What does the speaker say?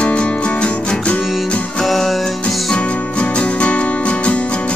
Green eyes.